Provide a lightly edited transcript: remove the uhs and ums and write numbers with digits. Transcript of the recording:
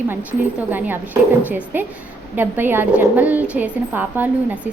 మంచినీళ్ళతో కానీ అభిషేకం చేస్తే 76 జన్మలు చేసిన పాపాలు.